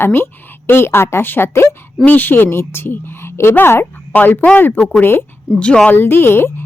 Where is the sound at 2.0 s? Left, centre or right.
Left.